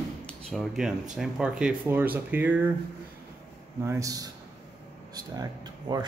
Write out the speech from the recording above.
So again, same parquet floors up here. Nice stacked wash.